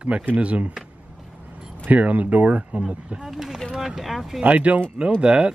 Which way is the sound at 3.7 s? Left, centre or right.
Centre.